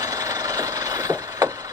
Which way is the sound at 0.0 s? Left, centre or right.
Right.